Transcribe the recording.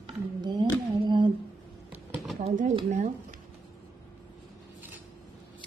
And then I add powdered milk.